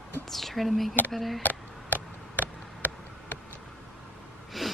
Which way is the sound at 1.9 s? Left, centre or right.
Right.